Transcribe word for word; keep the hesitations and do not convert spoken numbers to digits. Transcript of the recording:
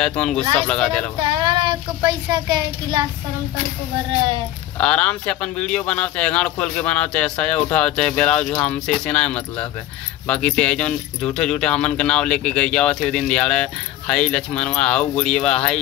तो गुस्सा लगा देला। एक पैसा के कि लाज शर्म तनको भर रहा है। आराम से अपन वीडियो बनाओ, चाहे गाड़ खोल के बनाओ, चाहे साया उठाओ, चाहे ब्लाउज, हमसे ऐसे ना मतलब है। बाकी ते है जोन झूठे झूठे हमन के नाव लेके गरियावत है दिन दिहाड़े, हाई लक्ष्मणवा, हाउ गुड़ियवा, हाई।